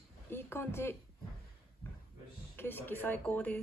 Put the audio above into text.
いい感じ。景色最高です。